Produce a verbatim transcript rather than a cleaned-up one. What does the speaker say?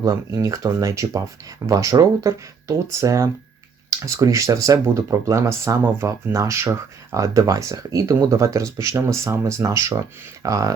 І ніхто не чіпав ваш роутер, то це, скоріш за все, буде проблема саме в, в наших а, девайсах. І тому давайте розпочнемо саме з нашого а,